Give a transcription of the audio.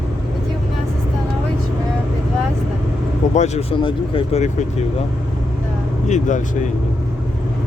Хотів нас остановити, що ми його підвезли. Побачив, що Надюха, і перехотів, так? Да? Да. І далі їдь.